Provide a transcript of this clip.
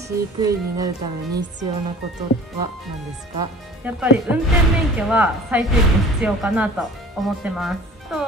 飼育員になるために必要なことは何ですか？やっぱり運転免許は最低限必要かなと思ってます。あと